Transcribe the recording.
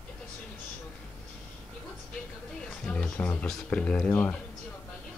Или это она просто пригорела.